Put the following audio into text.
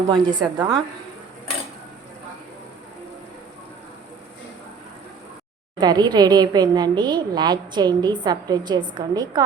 బంద్ చేసేద్దాం. Curry ready అయిపోయిందండి. Like చేయండి, సబ్స్క్రైబ్ చేసుకోండి.